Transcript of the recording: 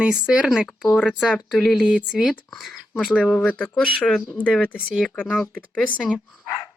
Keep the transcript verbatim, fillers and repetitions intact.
Сирник по рецепту Лілії Цвіт. Можливо, ви також дивитесь її канал, підписані.